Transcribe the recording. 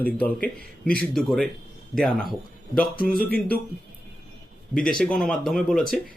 দলকে নিষিদ্ধ করে দেয়া না হোক। ডক্টর ইউনূসও কিন্তু বিদেশে গণমাধ্যমে বলেছে।